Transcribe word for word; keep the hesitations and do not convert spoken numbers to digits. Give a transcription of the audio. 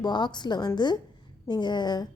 பாக்ஸில் வந்து நீங்கள்.